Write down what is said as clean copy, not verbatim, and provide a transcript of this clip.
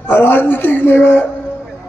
राजनीतिक में।